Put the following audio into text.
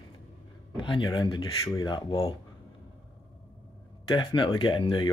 Pan you around and just show you that wall. Definitely getting New